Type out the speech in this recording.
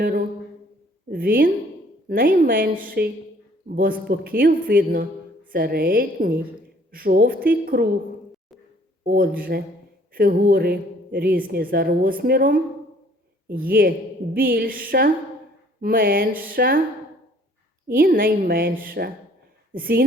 Він найменший, бо з боків видно середній жовтий круг. Отже, фігури різні за розміром, є більша, менша і найменша. З